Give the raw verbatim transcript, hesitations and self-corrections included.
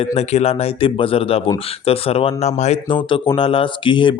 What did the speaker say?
प्रयत्न केला नाही ते बजर दाबून. तर सर्वांना माहीत नव्हतं कोणालाच की हे.